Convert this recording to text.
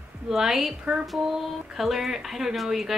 Light purple color. I don't know, you guys.